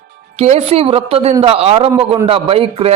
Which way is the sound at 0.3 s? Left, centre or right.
Right.